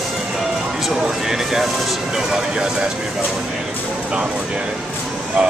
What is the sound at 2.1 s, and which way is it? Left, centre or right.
Speech, centre.